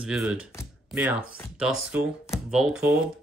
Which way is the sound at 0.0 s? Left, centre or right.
Centre.